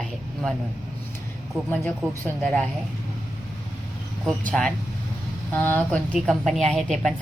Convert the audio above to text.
आहे म्हणून. खूप म्हणजे खूप सुंदर आहे, खूप छान. कोणती कंपनी आहे ते पण.